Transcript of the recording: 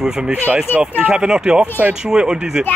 Für mich, scheiß drauf. Ich habe ja noch die Hochzeitsschuhe und diese.